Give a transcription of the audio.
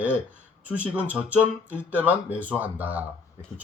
주식은 저점일 때만 매수한다.